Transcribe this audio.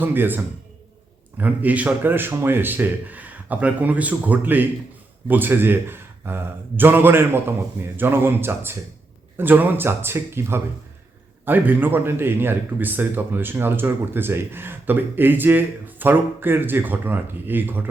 দিয়েছেন। এখন এই সরকারের সময় এসে আপনার কোনো কিছু ঘটলেই বলছে যে জনগণের মতামত নিয়ে, জনগণ চাচ্ছে। জনগণ চাচ্ছে কিভাবে? আমি ভিন্ন কন্টেন্টে এই নিয়ে আরেকটু বিস্তারিত আপনাদের সঙ্গে আলোচনা করতে চাই। তবে এই যে ফারুকের যে ঘটনাটি, এই ঘটনা।